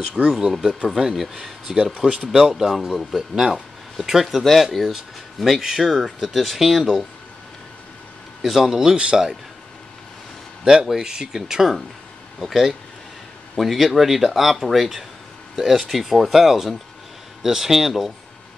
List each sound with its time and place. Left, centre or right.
0.3 s speech: centre
8.4 s speech: centre
10.6 s speech: centre